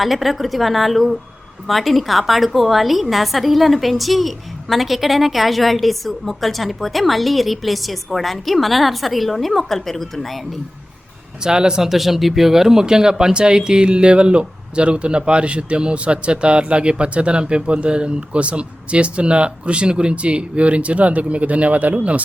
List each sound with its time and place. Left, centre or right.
0.0 s a woman's voice: centre
11.4 s speech: centre
11.8 s speech: centre; by 22.2 s right